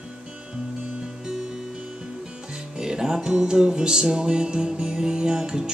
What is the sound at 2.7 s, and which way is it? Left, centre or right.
Music, centre.